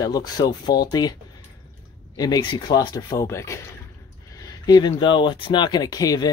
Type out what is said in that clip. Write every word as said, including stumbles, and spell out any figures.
That looks so faulty, it makes you claustrophobic. Even though it's not gonna cave in.